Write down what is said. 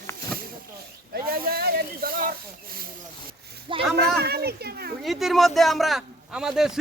আমরা ইতির মধ্যে আমরা আমাদের।